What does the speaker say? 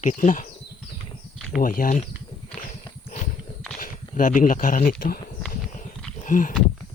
Pit na. Oh, ayan. Grabing lakaran nito.